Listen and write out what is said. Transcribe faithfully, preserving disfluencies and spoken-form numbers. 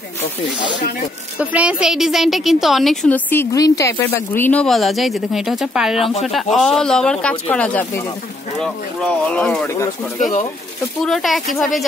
তো ফ্রেন্ডস, এই ডিজাইনটা কিন্তু অনেক সুন্দর, সি গ্রিন টাইপের বা গ্রিনও বলা যায়। যে দেখুন, এটা হচ্ছে পাড়ের অংশটা, অল ওভার কাজ করা যাবে। তো পুরোটা একইভাবে।